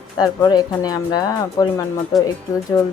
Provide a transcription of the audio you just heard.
তারপর এখানে আমরা পরিমাণ মতো একটু জল।